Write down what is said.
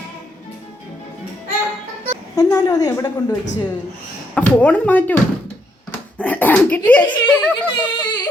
എന്നാലും അത് എവിടെ കൊണ്ടുവച്ച്? ആ ഫോണിൽ മാറ്റൂ. കിട്ടിയേ.